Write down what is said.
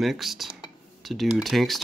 Mixed to do tanks.